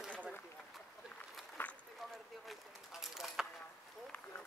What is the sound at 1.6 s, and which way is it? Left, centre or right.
Run, left.